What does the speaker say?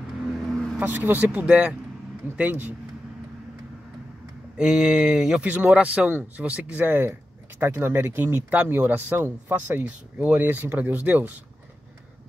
Faça o que você puder, entende? E eu fiz uma oração. Se você quiser, que está aqui na América, imitar minha oração, faça isso. Eu orei assim para Deus: Deus,